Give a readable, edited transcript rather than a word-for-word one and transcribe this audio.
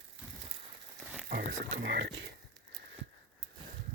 Ale zakamarki.